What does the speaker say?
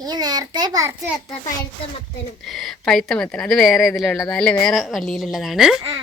നേരത്തെ പറിച്ചു വെത്ത പഴുത്ത മത്തനും. പഴുത്ത മത്തൻ അത് വേറെ ഇതിലുള്ളതാണ് അല്ലേ? വേറെ വള്ളിയിലുള്ളതാണ്.